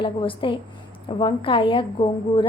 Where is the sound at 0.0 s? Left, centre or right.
Centre.